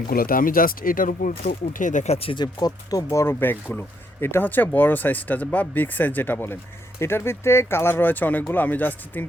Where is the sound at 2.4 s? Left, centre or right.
Left.